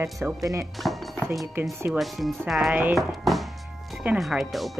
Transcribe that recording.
Let's open it so you can see what's inside. It's kind of hard to open.